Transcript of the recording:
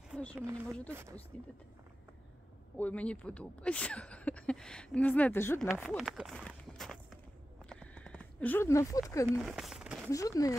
Ну що, мені може тут поснідати? Ой, мені подобається. Ну, знаєте, жодна фотка. Жодна фотка, жодної.